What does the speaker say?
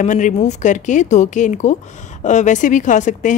Lemon remove करके धो के इनको वैसे भी खा सकते हैं।